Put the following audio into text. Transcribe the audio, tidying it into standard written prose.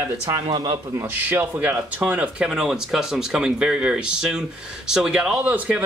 Have the timeline up on the shelf. We got a ton of Kevin Owens customs coming very, very soon. So we got all those Kevin